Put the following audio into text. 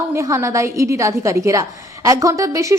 হানা দেয় ইডির আধিকারিকেরা। এক ঘন্টার বেশি।